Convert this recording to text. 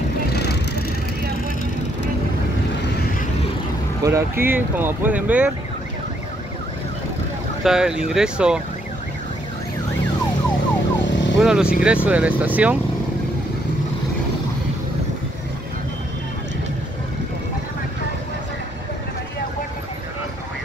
Por aquí, como pueden ver, está el ingreso, uno de los ingresos de la estación.